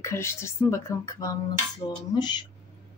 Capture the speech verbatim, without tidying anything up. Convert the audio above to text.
Karıştırsın bakalım kıvamı nasıl olmuş.